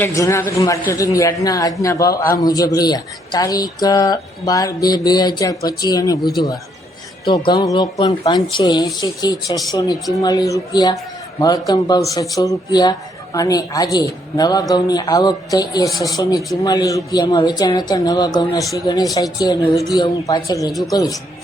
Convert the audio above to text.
Junagadh marketing યાર્ડના આજના ભાવ આ મુજબ રહ્યા. તારીખ 12/2/2025 અને બુધવાર. તો ઘઉં લોકવન 580થી 644 રૂપિયા, મહત્તમ ભાવ 600 રૂપિયા. અને આજે નવા ઘઉંની આવક થઈ એ 644 રૂપિયામાં વેચાણ હતા. નવા ઘઉંના શ્રી ગણેશાય છે અને વિડીયો હું પાછળ રજૂ કરું છું.